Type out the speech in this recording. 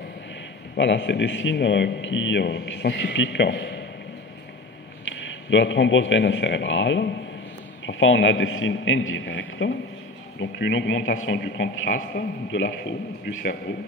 Voilà, c'est des signes qui sont typiques de la thrombose veineuse cérébrale. Parfois, on a des signes indirects, donc une augmentation du contraste de la faux du cerveau.